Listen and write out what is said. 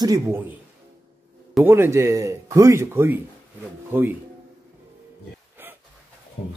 수리부엉이. 요거는 이제 거위죠, 거위. 거위. 예.